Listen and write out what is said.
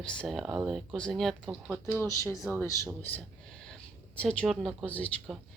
Все, але козеняткам хватило, ще й залишилося. Ця чорна козичка.